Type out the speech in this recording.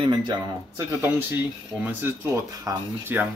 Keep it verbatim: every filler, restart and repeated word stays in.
跟你们讲哦，这个东西我们是做糖浆。